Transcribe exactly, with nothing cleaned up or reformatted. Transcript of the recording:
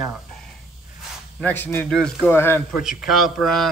Out. Next you need to do is go ahead and put your caliper on.